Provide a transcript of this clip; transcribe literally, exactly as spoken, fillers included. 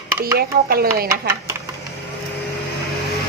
ตีให้เข้ากันเลยนะคะ